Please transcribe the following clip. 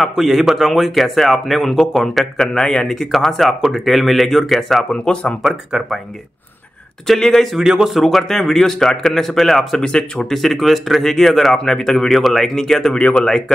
आपको यही बताऊंगा कि कैसे आपने उनको कॉन्टैक्ट करना है, यानी कि कहां से आपको डिटेल मिलेगी और कैसे आप उनको संपर्क कर पाएंगे। तो चलिएगा इस वीडियो को शुरू करते हैं। वीडियो स्टार्ट करने से पहले आप सभी से एक छोटी सी रिक्वेस्ट रहेगी, अगर आपने अभी तक वीडियो को लाइक नहीं किया तो वीडियो को लाइक कर।